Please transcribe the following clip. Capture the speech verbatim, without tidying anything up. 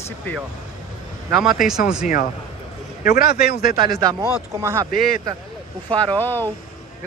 S P, ó. Dá uma atençãozinha, ó. Eu gravei uns detalhes da moto, como a rabeta, o farol.